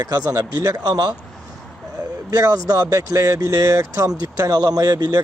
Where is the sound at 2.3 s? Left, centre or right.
Right.